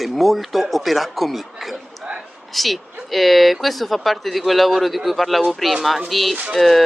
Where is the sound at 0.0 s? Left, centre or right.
Centre.